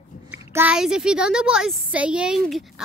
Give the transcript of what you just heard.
Guys, if you don't know what it's saying,